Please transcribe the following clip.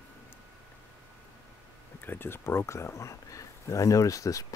I think I just broke that one. I noticed this